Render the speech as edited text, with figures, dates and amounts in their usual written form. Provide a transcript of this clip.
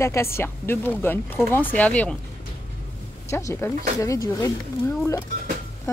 D'acacia, de Bourgogne, Provence et Aveyron. Tiens, j'ai pas vu qu'ils avaient du Red Bull.